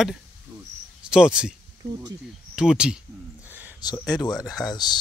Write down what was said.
Tsotsi. Tuti. Tuti. So Edward has